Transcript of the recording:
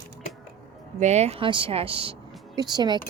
Ve haşhaş. 3 yemek.